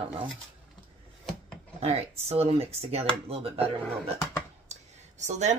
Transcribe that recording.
Don't know. All right, so it'll mix together a little bit better in a little bit. So then